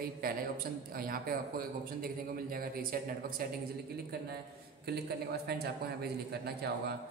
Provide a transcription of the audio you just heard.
पहला ही ऑप्शन यहाँ पे आपको एक ऑप्शन देखने को मिल जाएगा, reset network setting, easily click करना है। क्लिक करने के बाद फ्रेंड्स आपको यहाँ पे इजीली करना क्या होगा,